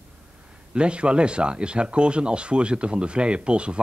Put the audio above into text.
Lech Walesa is herkozen als voorzitter van de Vrije Poolse.